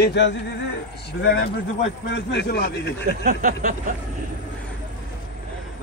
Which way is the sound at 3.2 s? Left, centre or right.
Right.